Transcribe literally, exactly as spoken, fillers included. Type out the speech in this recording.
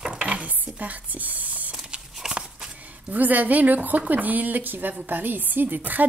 Allez, c'est parti. Vous avez le crocodile qui va vous parler ici des traditions.